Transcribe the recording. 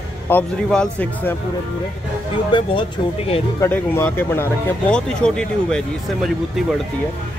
ऑब्जरीवाल 6 है पूरे पूरे। ट्यूबें बहुत छोटी हैं जी, कड़े घुमा के बना रखे हैं, बहुत ही छोटी ट्यूब है जी, इससे मजबूती बढ़ती है।